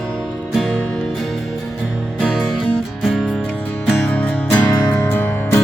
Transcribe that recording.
(no speech)